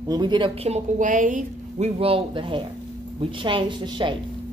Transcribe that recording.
When we did a chemical wave, we rolled the hair. We changed the shape.